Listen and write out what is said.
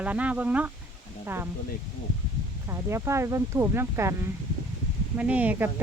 ารณาเบิ่งเนาะ ตาม ตัวเลขธูป ค่ะเดี๋ยวพาไปเบิ่งธูปนำกัน มื้อนี้ก็